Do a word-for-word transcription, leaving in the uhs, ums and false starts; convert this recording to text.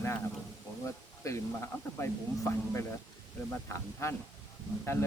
หน้าผมผมก็ตื่นมาเอ้าทำไมผมฝันไปเลยเลยมาถามท่าน ท่านเลย